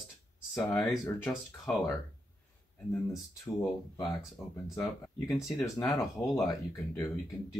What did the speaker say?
Size or just color. And then this toolbox opens up. You can see there's not a whole lot you can do. You can